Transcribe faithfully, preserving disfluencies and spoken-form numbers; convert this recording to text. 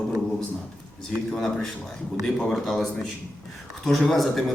Добре було б знати, звідки вона прийшла і куди поверталась вночі. Хто живе за тими.